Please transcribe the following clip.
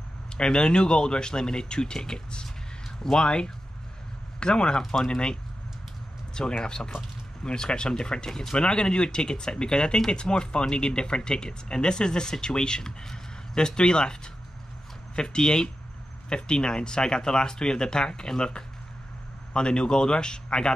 And the new Gold Rush Limited 2 tickets. Why? Because I want to have fun tonight. So we're going to have some fun. We're going to scratch some different tickets. We're not going to do a ticket set because I think it's more fun to get different tickets. And this is the situation. There's 3 left. 58, 59. So I got the last 3 of the pack. And look, on the new Gold Rush, I got